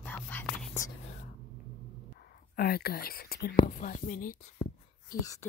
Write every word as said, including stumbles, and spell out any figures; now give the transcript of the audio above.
About five minutes. Alright guys, it's been about five minutes. He's still